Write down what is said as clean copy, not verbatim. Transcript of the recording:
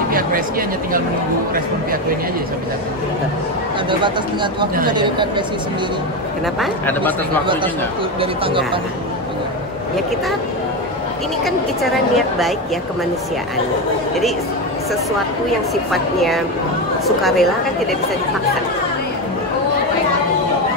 Pihak PSI hanya tinggal menunggu respon pihak WNI aja sampai saat ini. Ada batas tenggat waktu nggak dari pihak PSI sendiri? Kenapa? Ada batas waktunya nggak? Waktu dari tanggapan. Ya kita ini kan bicara niat baik ya, kemanusiaan. Jadi sesuatu yang sifatnya sukarela kan tidak bisa dipaksa.